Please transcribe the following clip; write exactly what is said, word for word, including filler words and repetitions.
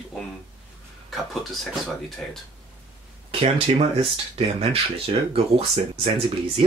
Um kaputte Sexualität. Kernthema ist der menschliche Geruchssinn. Sensibilisiert.